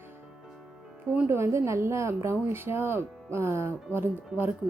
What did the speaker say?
பூண்டு வந்து நல்லா ப்ரௌனிஷாக வறுக்கணும்.